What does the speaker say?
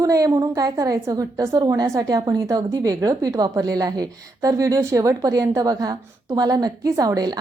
नये म्हणून काय करायचं, घट्टसर होण्यासाठी आपण इथं अगदी वेगळं पीठ वापरलेलं आहे. तर व्हिडिओ शेवटपर्यंत बघा, तुम्हाला नक्कीच आवडेल.